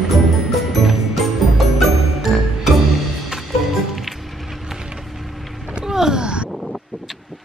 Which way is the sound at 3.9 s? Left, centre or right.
Centre.